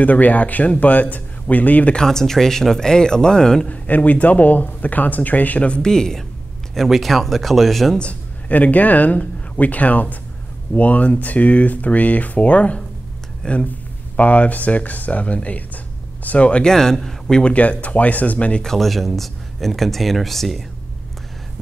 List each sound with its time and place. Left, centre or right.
0.0 s speech: left
2.0 s speech: centre
3.6 s speech: left
5.7 s speech: centre
6.7 s speech: centre
8.0 s speech: left
16.6 s speech: centre
17.4 s speech: left
18.6 s speech: centre